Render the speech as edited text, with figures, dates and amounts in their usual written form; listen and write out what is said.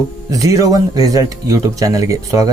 01 result YouTube ಚಾನೆಲ್ಗೆ ಸ್ವಾಗತ.